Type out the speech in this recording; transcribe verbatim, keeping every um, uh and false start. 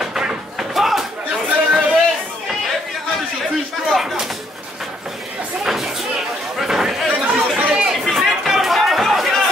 Yes, Dennis, you're too strong. Dennis, you're